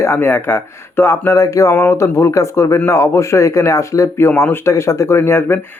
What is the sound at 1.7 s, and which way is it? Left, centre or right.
A man's voice, left.